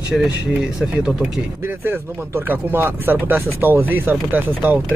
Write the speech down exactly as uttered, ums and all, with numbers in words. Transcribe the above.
Și să fie tot ok. Bineînțeles, nu mă întorc acum, s-ar putea să stau o zi, s-ar putea să stau.